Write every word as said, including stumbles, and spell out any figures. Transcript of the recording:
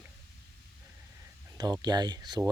ดอกใหญ่สวย